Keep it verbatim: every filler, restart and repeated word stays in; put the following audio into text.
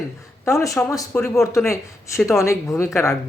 তাহলে সমাজ পরিবর্তনে সে তো অনেক ভূমিকা রাখবে।